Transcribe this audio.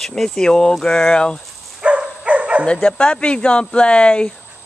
Missy, old girl. Let the puppy's gonna play.